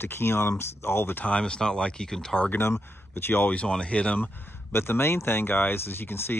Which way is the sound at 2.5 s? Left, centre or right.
Left.